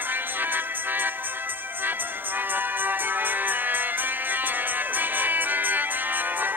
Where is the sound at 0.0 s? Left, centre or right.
Right.